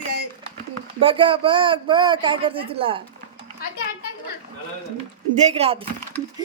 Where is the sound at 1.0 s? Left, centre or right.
Centre.